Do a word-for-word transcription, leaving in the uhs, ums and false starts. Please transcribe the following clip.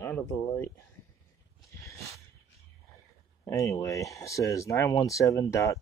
Out of the light. Anyway, it says nine one seven dot.